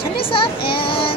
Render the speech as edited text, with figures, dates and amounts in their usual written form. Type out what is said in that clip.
Turn this up and.